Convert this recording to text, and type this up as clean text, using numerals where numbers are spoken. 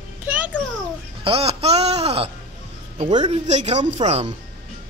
Pickle. Ha ha! Where did they come from?